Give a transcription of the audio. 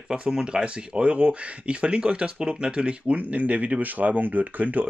Etwa 35 Euro. Ich verlinke euch das Produkt natürlich unten in der Videobeschreibung. Dort könnt ihr